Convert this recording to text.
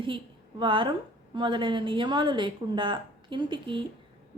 వారం మొదలైన నియమాలు లేకుండా ఇంటికి.